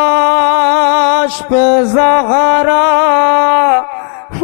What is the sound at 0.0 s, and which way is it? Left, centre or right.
Music, left.